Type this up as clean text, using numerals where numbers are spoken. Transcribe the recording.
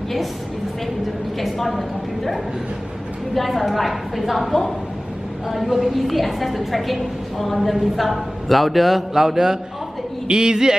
Yes, it's safe. You can store in the computer. You guys are right. For example, you will be easy access to tracking on the result. Louder, louder. Of the Easy.